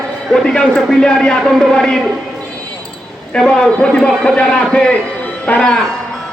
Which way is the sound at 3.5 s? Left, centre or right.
Centre.